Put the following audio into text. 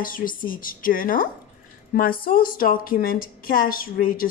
Receipts journal, my source document, cash register.